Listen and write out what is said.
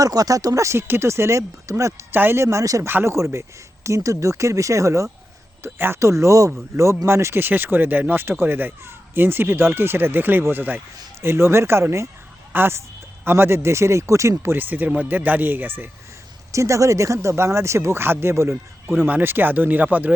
আমার কথা, তোমরা শিক্ষিত ছেলে, তোমরা চাইলে মানুষের ভালো করবে, কিন্তু দুঃখের বিষয় হলো তো এত লোভ, লোভ মানুষকে শেষ করে দেয়, নষ্ট করে দেয়। এনসিপি দলকেই সেটা দেখলেই বোঝা যায়। এই লোভের কারণে আজ আমাদের দেশের এই কঠিন পরিস্থিতির মধ্যে দাঁড়িয়ে গেছে। চিন্তা করে দেখুন তো, বাংলাদেশে বুক হাত দিয়ে বলুন, কোনো মানুষকে আদৌ নিরাপদ?